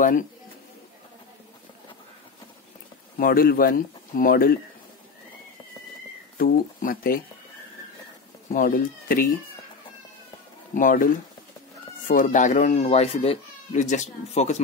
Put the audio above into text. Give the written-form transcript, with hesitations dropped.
Module 1, module 2 ಮತ್ತು module 3, module 4. Background voice ಇದೆ, please just focus.